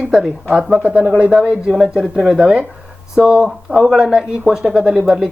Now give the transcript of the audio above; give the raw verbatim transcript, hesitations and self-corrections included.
ಸಿಗ್ತದೆ. ಆತ್ಮಕಥನಗಳಿದ್ದಾವೆ, ಜೀವನ ಚರಿತ್ರೆಗಳಿದ್ದಾವೆ. ಸೊ ಅವುಗಳನ್ನು ಈ ಕೋಷ್ಟಕದಲ್ಲಿ ಬರಲಿಕ್ಕೆ.